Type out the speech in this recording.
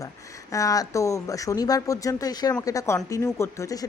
তো শনিবার পর্যন্ত এসে আমাকে এটা কন্টিনিউ করতে হয়েছে।